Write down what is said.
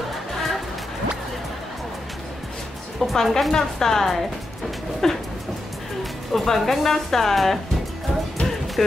오빤 강남스타일. 오빤 강남스타일.